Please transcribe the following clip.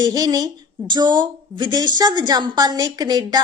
اجیہے نیں جو ودیشاں دے جم پل نیں، کینیڈا۔